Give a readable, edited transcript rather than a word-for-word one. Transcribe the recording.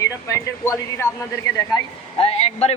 এটার প্যান্টের কোয়ালিটিটা আপনাদেরকে দেখাই, একবারে।